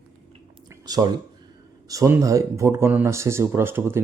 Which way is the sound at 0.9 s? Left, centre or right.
Centre.